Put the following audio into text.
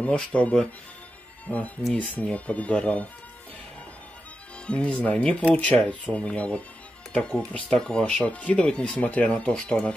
Чтобы низ не подгорал. Не знаю, не получается у меня вот такую простоквашу откидывать, несмотря на то, что она